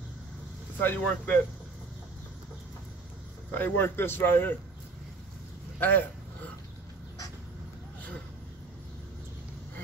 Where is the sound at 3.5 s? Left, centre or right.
Left.